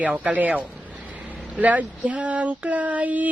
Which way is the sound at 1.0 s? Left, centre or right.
Right.